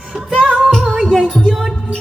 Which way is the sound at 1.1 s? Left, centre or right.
Centre.